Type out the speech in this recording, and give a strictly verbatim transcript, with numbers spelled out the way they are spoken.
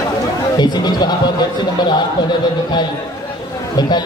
इसी बीच वहां पर जर्सी नंबर आठ पहने हुए मिखाइल मिखाइल।